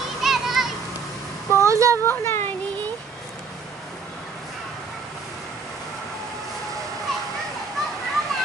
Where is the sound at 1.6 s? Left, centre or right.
Right.